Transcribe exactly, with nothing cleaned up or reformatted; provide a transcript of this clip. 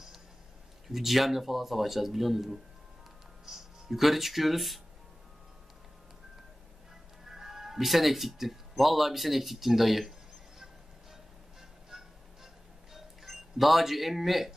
Çünkü G M'le falan savaşacağız, biliyor musunuz? Yukarı çıkıyoruz. Bir sen eksiktin. Vallahi bir sen eksiktin dayı. Dağcı emmi.